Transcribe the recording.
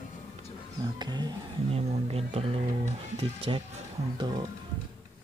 Oke, ini mungkin perlu dicek untuk.